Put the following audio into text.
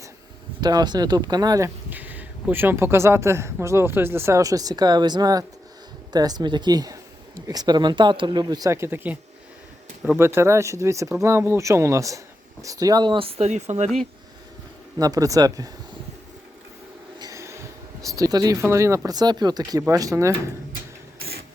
Вітаю вас на YouTube каналі. Хочу вам показати, можливо, хтось для себе щось цікаве візьме. Тесть мій такий експериментатор, любить всякі такі робити речі. Дивіться, проблема була в чому у нас? Стояли у нас старі фонарі на прицепі. Старі фонарі на прицепі отакі, бачите, вони.